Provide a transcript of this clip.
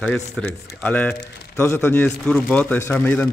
To jest wtrysk, ale to, że to nie jest turbo, to jeszcze mamy jeden